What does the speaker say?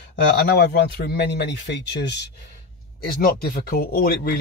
I know I've run through many, many features. It's not difficult. All it really